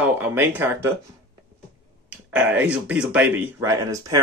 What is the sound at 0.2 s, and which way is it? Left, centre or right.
Speech, centre.